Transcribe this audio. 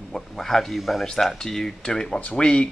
How do you manage that? Do you do it once a week?